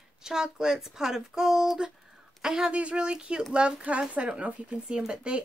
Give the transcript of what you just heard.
Chocolates, pot of gold. I have these really cute love cuffs. I don't know if you can see them, but they